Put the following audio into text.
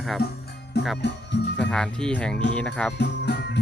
ครับ กับ สถานที่แห่งนี้นะครับ